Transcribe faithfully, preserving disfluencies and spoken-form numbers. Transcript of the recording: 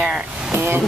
In.